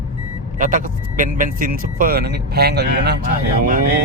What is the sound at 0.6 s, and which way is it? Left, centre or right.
Speech, right.